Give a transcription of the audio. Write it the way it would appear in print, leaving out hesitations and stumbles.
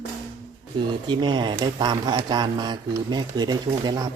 คือที่แม่ได้ตามพระอาจารย์มาคือแม่เคยได้โชคได้ลาภ